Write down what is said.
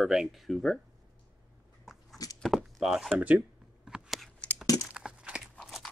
Vancouver. Box number 2.